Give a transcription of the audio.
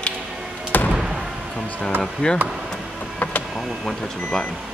Comes down up here, all with one touch of a button.